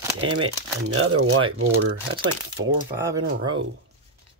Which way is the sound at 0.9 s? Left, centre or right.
Right.